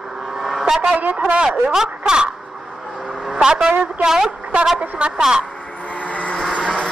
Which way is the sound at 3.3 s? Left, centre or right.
Centre.